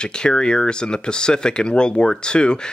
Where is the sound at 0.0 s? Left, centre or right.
Centre.